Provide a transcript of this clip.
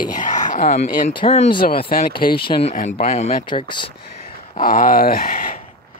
In terms of authentication and biometrics,